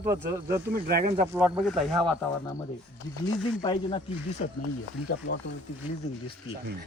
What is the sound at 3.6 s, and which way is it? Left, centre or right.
Speech, centre.